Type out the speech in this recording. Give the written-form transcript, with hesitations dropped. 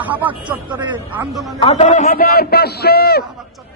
শাহবাগ চত্বরে আন্দোলনে 18,500।